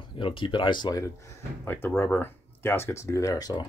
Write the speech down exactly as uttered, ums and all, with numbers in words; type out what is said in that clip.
It'll keep it isolated like the rubber gaskets do there. So.